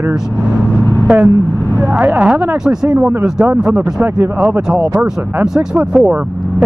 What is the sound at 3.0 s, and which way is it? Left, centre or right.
Speech, centre.